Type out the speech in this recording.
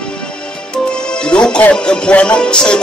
Yɛde wo kɔ mpoano sɛ.